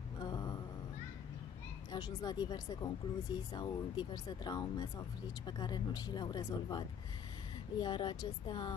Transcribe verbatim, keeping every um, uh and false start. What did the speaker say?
uh, ajuns la diverse concluzii sau diverse traume sau frici pe care nu și le-au rezolvat. Iar acestea